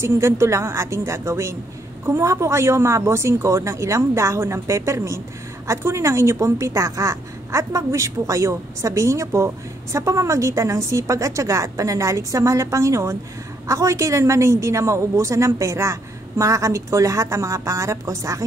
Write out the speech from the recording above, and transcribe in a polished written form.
Ganito lang ang ating gagawin. Kumuha po kayo mga bossing ko ng ilang dahon ng peppermint at kunin ang inyo pong pitaka at mag-wish po kayo. Sabihin niyo po, sa pamamagitan ng sipag at tiyaga at pananalig sa mahal na Panginoon, ako ay kailanman na hindi na mauubusan ng pera. Makakamit ko lahat ang mga pangarap ko sa aking